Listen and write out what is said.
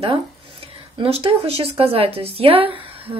Да? Но что я хочу сказать, то есть я